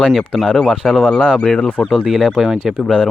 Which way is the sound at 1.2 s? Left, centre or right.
Left.